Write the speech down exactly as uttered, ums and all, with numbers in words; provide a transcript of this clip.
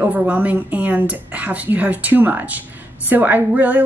Overwhelming and have you have too much. So I really